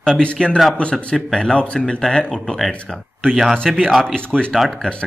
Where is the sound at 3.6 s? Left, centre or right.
Centre.